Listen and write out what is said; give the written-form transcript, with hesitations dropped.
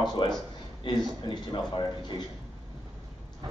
OS is an HTML5 application.